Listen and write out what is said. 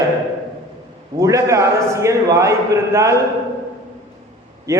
உலக அரசியல் வாய்ப்பிருந்தால்.